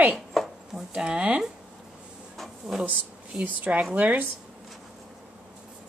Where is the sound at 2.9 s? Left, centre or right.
Right.